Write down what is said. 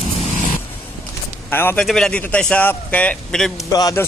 Ay mga pre TV, nandito tayo sa kay Pinoy Brothers.